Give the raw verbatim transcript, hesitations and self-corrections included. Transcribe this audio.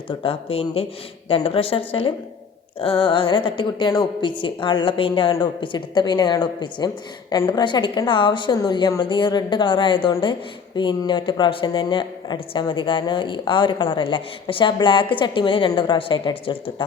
കേട്ടോ. പെയിൻറ്റ് രണ്ട് പ്രാവശ്യം അടിച്ചാൽ അങ്ങനെ തട്ടിക്കുട്ടിയാണ് ഒപ്പിച്ച്, ആ ഉള്ള പെയിൻറ്റ് അങ്ങോട്ട് ഒപ്പിച്ച്, എടുത്ത പെയിൻറ്റ് അങ്ങോട്ട് ഒപ്പിച്ച്. രണ്ട് പ്രാവശ്യം അടിക്കേണ്ട ആവശ്യമൊന്നുമില്ല, നമ്മളത് ഈ റെഡ് കളറായതുകൊണ്ട് പിന്നെ ഒറ്റ പ്രാവശ്യം തന്നെ അടിച്ചാൽ മതി. കാരണം ഈ ആ ഒരു കളറല്ലേ. പക്ഷേ ആ ബ്ലാക്ക് ചട്ടിമേൽ രണ്ട് പ്രാവശ്യമായിട്ട് അടിച്ചെടുത്തിട്ടോ.